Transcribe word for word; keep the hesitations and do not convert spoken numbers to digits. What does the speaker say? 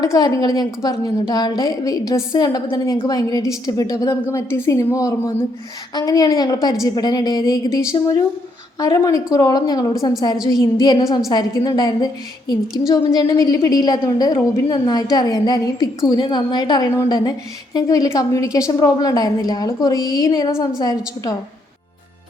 കാര്യങ്ങൾ ഞങ്ങൾക്ക് പറഞ്ഞു തന്നു കേട്ടോ. ആളുടെ ഡ്രസ്സ് കണ്ടപ്പോൾ തന്നെ ഞങ്ങൾക്ക് ഭയങ്കരമായിട്ട് ഇഷ്ടപ്പെട്ടു. അപ്പോൾ നമുക്ക് മറ്റേ സിനിമ ഓർമ്മ വന്നു. അങ്ങനെയാണ് ഞങ്ങൾ പരിചയപ്പെടാനിടയായത്. ഏകദേശം ഒരു അരമണിക്കൂറോളം ഞങ്ങളോട് സംസാരിച്ചു. ഹിന്ദിയായിരുന്നു സംസാരിക്കുന്നുണ്ടായിരുന്നത്. എനിക്കും ജോബിൻ ചേട്ടനും വലിയ പിടിയില്ലാത്തതുകൊണ്ട് റോബിൻ നന്നായിട്ട് അറിയാം, എന്റെ അനിയൻ പിക്കുവിന് നന്നായിട്ട് അറിയണതുകൊണ്ട് തന്നെ ഞങ്ങൾക്ക് വലിയ കമ്മ്യൂണിക്കേഷൻ പ്രോബ്ലം ഉണ്ടായിരുന്നില്ല. ആൾ കുറേ നേരം സംസാരിച്ചു കേട്ടോ.